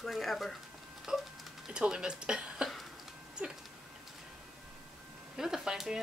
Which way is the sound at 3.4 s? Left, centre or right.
Right.